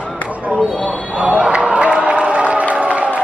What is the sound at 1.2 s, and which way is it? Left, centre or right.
Music, right.